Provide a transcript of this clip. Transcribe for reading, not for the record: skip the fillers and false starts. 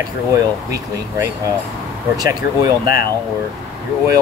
Your oil weekly, right? Or check your oil now, or your oil.